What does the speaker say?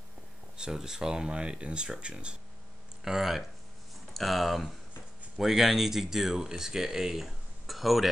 So just follow my instructions. Alright, what you're gonna need to do is get a codec.